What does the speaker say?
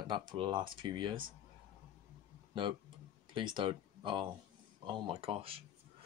Like that for the last few years. Nope, please don't. Oh my gosh.